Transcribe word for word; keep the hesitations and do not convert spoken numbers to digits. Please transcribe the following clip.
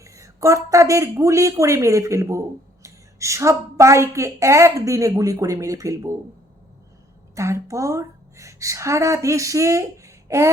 কর্তাদের গুলি করে মেরে ফেলবো, সবাইকে একদিনে গুলি করে মেরে ফেলবো। তারপর সারা দেশে।